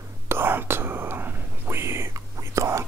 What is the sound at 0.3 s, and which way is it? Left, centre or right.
Whispering, right.